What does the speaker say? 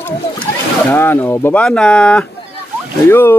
Yan, oh, baba na. Ayun.